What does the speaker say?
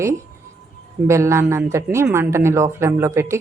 బెల్లాన్ని అంతటిని మంటని లో ఫ్లేమ్లో పెట్టి.